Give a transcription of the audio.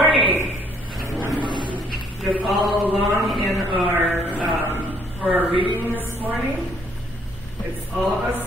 Morning. You'll follow along in for our reading this morning. It's All of Us.